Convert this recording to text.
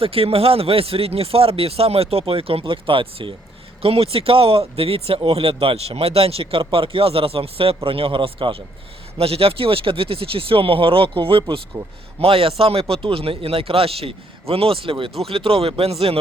Такий Меган весь в рідній фарбі і в самій топовій комплектації. Кому цікаво, дивіться огляд далі. Майданчик CarPark.ua зараз вам все про нього розкаже. Значить, автівочка 2007 року випуску має самий потужний і найкращий виносливий двохлітровий бензиновий.